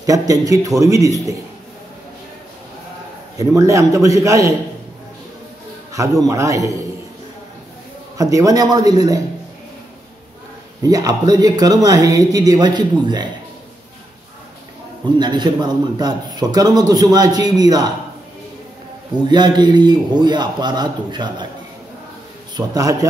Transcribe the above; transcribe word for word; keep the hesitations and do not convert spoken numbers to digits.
त्यात त्यांची थोरवी दिसते. ह्यांनी म्हणलं आमच्यापाशी काय आहे, हा जो मळा आहे हा देवाने आम्हाला दिलेला आहे. म्हणजे आपलं जे कर्म आहे ती देवाची पूजा आहे. म्हणून ज्ञानेश्वर महाराज म्हणतात, स्वकर्म कुसुमाची वीरा पूजा केली हो या अपारा तोषा लागे. स्वतःच्या.